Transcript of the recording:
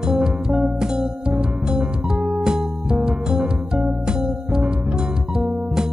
(no speech)